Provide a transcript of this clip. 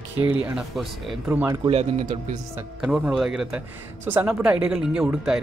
ಕೇಳಿ and of course improve ಮಾಡ್ಕೊಳ್ಳಿ, ಅದನ್ನೇ ದೊಡ್ಡ ಬಿಸ್ನೆಸ್ ಕನ್ವರ್ಟ್ ಮಾಡೋದಾಗಿರುತ್ತೆ. ಸೊ ಸಣ್ಣ ಪುಟ್ಟ ಐಡಿಯಾಗಳು ನಿಮಗೆ ಹುಡುಕ್ತಾ ಇರಿ.